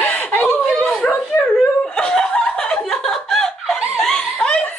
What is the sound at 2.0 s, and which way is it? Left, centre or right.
Snicker, centre.